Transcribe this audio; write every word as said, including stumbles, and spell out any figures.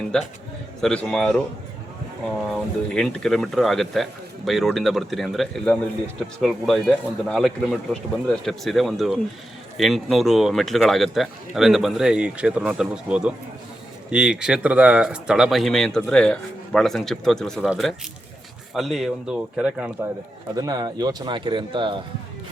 ಇಂದ ಸರಿಸುಮಾರು ಆ, ಒಂದು ಎಂಟು ಕಿಲೋಮೀಟ್ರ್ ಆಗುತ್ತೆ ಬೈ ರೋಡಿಂದ ಬರ್ತೀನಿ ಅಂದರೆ. ಇಲ್ಲಾಂದರೆ ಇಲ್ಲಿ ಸ್ಟೆಪ್ಸ್ಗಳು ಕೂಡ ಇದೆ. ಒಂದು ನಾಲ್ಕು ಕಿಲೋಮೀಟ್ರಷ್ಟು ಬಂದರೆ ಸ್ಟೆಪ್ಸ್ ಇದೆ, ಒಂದು ಎಂಟುನೂರು ಮೆಟ್ಲುಗಳಾಗುತ್ತೆ. ಅಲ್ಲಿಂದ ಬಂದರೆ ಈ ಕ್ಷೇತ್ರನ ತಲುಪಿಸ್ಬೋದು. ಈ ಕ್ಷೇತ್ರದ ಸ್ಥಳ ಮಹಿಮೆ ಅಂತಂದರೆ ಭಾಳ ಸಂಕ್ಷಿಪ್ತವಾಗಿ ತಿಳಿಸೋದಾದರೆ, ಅಲ್ಲಿ ಒಂದು ಕೆರೆ ಕಾಣ್ತಾ ಇದೆ, ಅದನ್ನು ಯೋಚನಾ ಕೆರೆ ಅಂತ.